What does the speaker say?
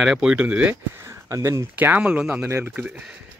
நிறையா போயிட்டு இருந்தது. And then camel வந்து அந்த நேரம் இருக்குது.